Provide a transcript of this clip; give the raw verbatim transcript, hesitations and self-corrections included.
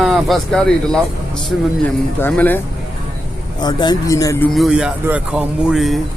ဘတ်စ်ကားတွေဒီလောက်အဆင့်မမြင့်ဘူးဒါပေမဲ့လည်းအော်တိုင်းပြည်နဲ့လူမျိုးရအတွက်ခေါင်မိုးတွေ။